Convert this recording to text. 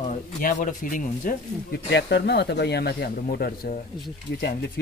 यहाँबाट फिडिङ हुन्छ यो ट्र्याक्टरमा अथवा यहाँ माथि हाम्रो मोटर छ, यो चाहिँ हामीले।